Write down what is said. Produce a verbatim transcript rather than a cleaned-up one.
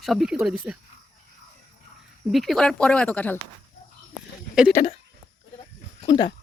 সব বিক্রি করে দিছে। বিক্রি করার পরেও এত কাঁঠাল। এই দুইটা না? কোনটা?